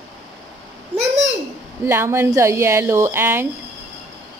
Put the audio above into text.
Lemon. Lemons are yellow and.